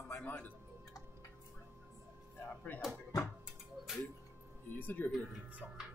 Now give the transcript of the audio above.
My mind is broke. Yeah, I'm pretty happy with it. Are you? You said you were here during the summer.